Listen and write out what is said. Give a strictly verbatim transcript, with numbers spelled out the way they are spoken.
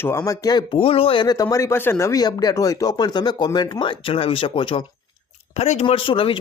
આમાં ક્યાંય ભૂલ હોય અને તમારી પાસે નવી અપડેટ હોય તો પણ તમે કોમેન્ટમાં જણાવી શકો છો. ફરી જ મળશું નવી જ.